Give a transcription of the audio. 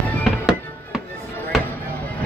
This is grand finale.